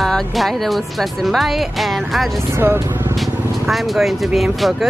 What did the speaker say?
A guy that was passing by, and I just hope I'm going to be in focus.